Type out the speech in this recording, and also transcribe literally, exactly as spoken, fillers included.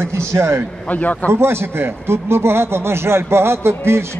Захищають. А я Ви бачите, тут набагато, на жаль, багато більш.